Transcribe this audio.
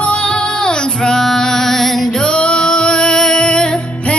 Own front door.